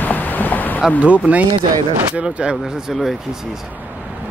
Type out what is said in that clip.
अब धूप नहीं है, चाहे इधर से चलो चाहे उधर से चलो, एक ही चीज़।